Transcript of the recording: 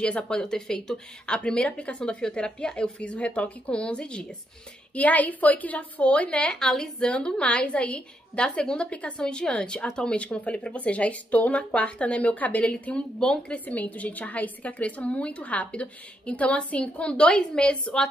Dias após eu ter feito a primeira aplicação da fioterapia, eu fiz o retoque com 11 dias. E aí foi que já foi, né, alisando mais aí da segunda aplicação em diante. Atualmente, como eu falei pra você, já estou na quarta, né, meu cabelo, ele tem um bom crescimento, gente, a raiz fica cresce muito rápido. Então, assim, com 2 meses ou